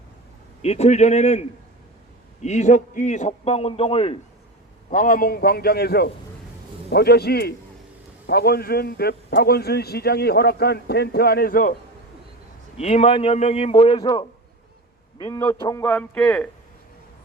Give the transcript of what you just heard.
이틀 전에는 이석기 석방운동을 광화문 광장에서 버젓이 박원순 시장이 허락한 텐트 안에서 2만여 명이 모여서 민노총과 함께.